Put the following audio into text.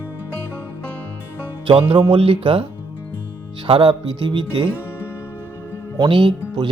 চন্দ্রমল্লিকা সারা পৃথিবীতে অনেক।